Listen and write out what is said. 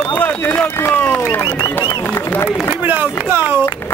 Fuerte, loco. Primera octavo.